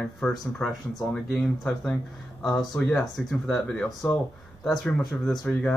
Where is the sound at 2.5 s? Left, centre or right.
Centre.